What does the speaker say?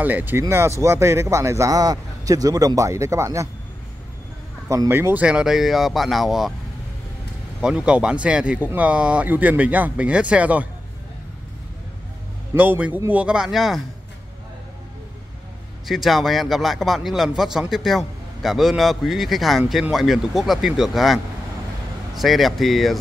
09 số AT đấy các bạn này, giá trên dưới 1 đồng 7 đấy các bạn nhá. Còn mấy mẫu xe ở đây bạn nào có nhu cầu bán xe thì cũng ưu tiên mình nhá. Mình hết xe rồi. Ngâu mình cũng mua các bạn nhá. Xin chào và hẹn gặp lại các bạn những lần phát sóng tiếp theo. Cảm ơn quý khách hàng trên mọi miền Tổ quốc đã tin tưởng cửa hàng. Xe đẹp thì.